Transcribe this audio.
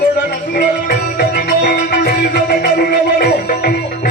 ಕರುಣವರು.